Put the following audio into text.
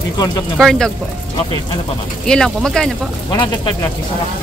Yung corn dog naman. Corn dog po. Okay, ano pa, ma'am? Yun lang po. Magkano po? 105 lang. Sarap.